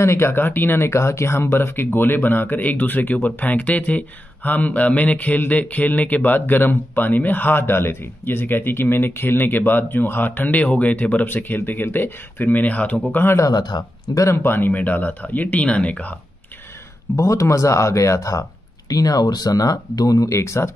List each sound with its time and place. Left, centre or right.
0.0 s speech: left
14.3 s speech: left
17.1 s speech: left